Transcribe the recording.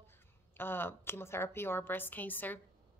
chemotherapy or breast cancer.